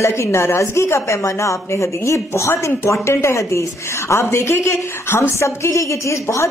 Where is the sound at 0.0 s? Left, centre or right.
Left.